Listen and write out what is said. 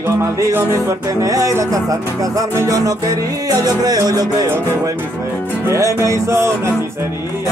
Maldigo mi suerte negra, casarme, casarme yo no quería. Yo creo que fue mi suerte que me hizo una hechicería.